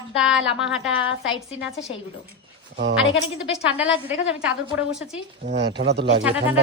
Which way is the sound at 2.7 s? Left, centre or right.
Right.